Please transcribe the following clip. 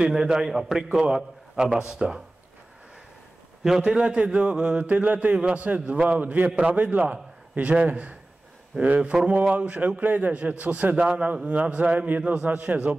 Nedají aplikovat a basta. Jo, tyhle ty vlastně dvě pravidla, že formuloval už Euklides, že co se dá navzájem jednoznačně.